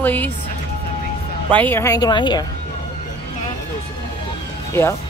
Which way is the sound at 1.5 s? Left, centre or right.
Centre.